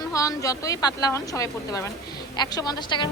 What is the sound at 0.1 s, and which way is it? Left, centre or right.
A woman's voice, centre.